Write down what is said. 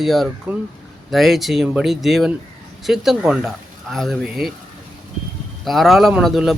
யாருக்கும் தயை செய்யும்படி தேவன் சித்தம் கொண்டார். ஆகவே தாராள மனதுள்ள.